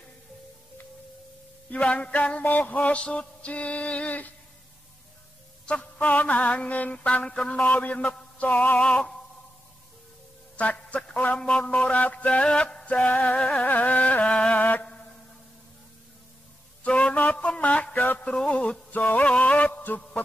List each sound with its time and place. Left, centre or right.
1.7 s music: centre
5.7 s music: centre
10.5 s a sound: left
11.5 s music: centre
13.7 s music: left
14.2 s music: centre
14.6 s music: left
16.8 s a sound: centre
17.2 s music: left
18.3 s music: centre
18.9 s music: left